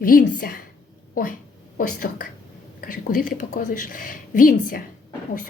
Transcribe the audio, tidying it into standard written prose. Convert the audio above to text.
Вінця. Ой, ось так. Каже, куди ти показуєш? Вінця. Ось.